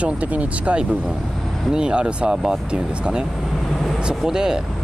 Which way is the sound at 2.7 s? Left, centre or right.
Right.